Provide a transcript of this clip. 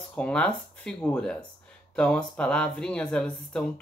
Com las figuras. Então, as palavrinhas, elas estão